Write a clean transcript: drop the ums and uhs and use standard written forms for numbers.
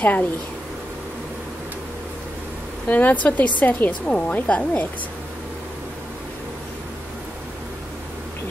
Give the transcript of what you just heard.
Tabby. And that's what they said he is. Oh, I got legs.